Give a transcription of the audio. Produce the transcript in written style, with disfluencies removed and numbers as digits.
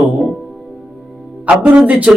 అభివృద్ధి.